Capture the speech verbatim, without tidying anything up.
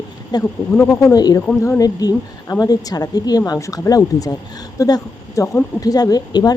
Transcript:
দেখো, কখনো কখনো এরকম ধরনের ডিম আমাদের ছাড়াতে গিয়ে মাংস খাবলা উঠে যায়। তো দেখো, যখন উঠে যাবে এবার।